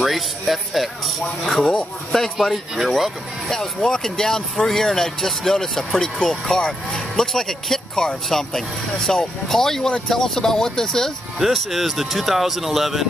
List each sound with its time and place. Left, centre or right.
0.0 s speech: centre
3.4 s speech: centre
5.9 s speech: centre
11.3 s speech: centre